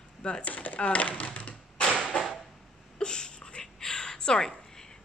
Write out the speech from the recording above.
But okay, sorry.